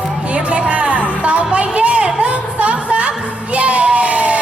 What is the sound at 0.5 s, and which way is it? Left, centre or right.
Music, right.